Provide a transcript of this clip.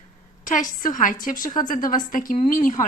Cześć, słuchajcie, przychodzę do Was z takim mini.